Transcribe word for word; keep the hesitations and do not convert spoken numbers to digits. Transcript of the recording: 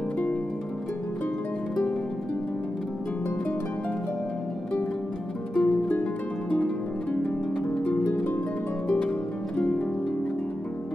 (no speech)